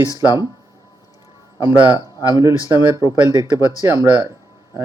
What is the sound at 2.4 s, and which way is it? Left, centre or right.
Speech, right.